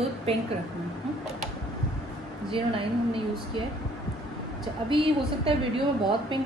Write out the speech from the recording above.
Pink रखना है। 09 हमने यूज़ किया है। अच्छा, अभी हो सकता है वीडियो में बहुत पिंक।